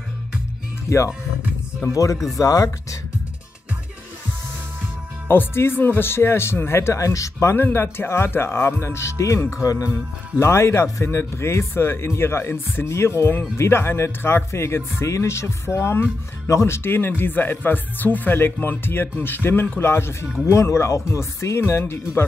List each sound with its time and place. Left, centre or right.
0.8 s speech: left
2.3 s speech: left
5.3 s speech: left
7.5 s speech: left
20.6 s speech: left
21.5 s speech: left